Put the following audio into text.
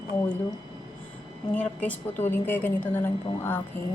Ulo. Ang hirap guys putulin kaya ganito na lang itong aking.